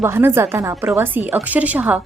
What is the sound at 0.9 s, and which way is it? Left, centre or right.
A woman's voice, right.